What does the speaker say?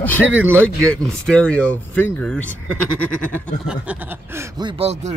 She didn't like getting stereo fingers. We both did.